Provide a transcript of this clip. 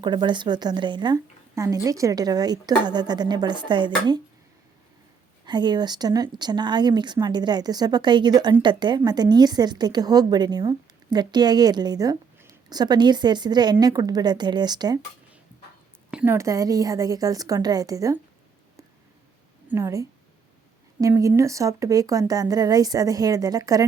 ಕೂಡ ಬಳಸ್ಬೋದು, ತೊಂದರೆ ಇಲ್ಲ. ನಾನಿಲ್ಲಿ ಚಿರೋಟಿ ರವೆ ಇತ್ತು, ಹಾಗಾಗಿ ಅದನ್ನೇ ಬಳಸ್ತಾ ಇದ್ದೀನಿ. ಹಾಗೆ ಇವಷ್ಟನ್ನು ಚೆನ್ನಾಗಿ ಮಿಕ್ಸ್ ಮಾಡಿದರೆ ಆಯಿತು. ಸ್ವಲ್ಪ ಕೈಗಿದು ಅಂಟತ್ತೆ, ಮತ್ತು ನೀರು ಸೇರಿಸಲಿಕ್ಕೆ ಹೋಗಬೇಡಿ ನೀವು, ಗಟ್ಟಿಯಾಗೇ ಇರಲಿ ಇದು. ಸ್ವಲ್ಪ ನೀರು ಸೇರಿಸಿದರೆ ಎಣ್ಣೆ ಕುಡಿದು ಬಿಡತ್ತೆ ಹೇಳಿ ಅಷ್ಟೇ. ನೋಡ್ತಾ ಇದ್ದರೆ ಈ ಹದಗೆ ಕಲಿಸ್ಕೊಂಡ್ರೆ ಆಯ್ತು ಇದು. ನೋಡಿ, ನಿಮಗಿನ್ನೂ ಸಾಫ್ಟ್ ಬೇಕು ಅಂತ ಅಂದರೆ ರೈಸ್ ಅದು ಹೇಳ್ದೆಲ್ಲ ಕರೆಂಟ್.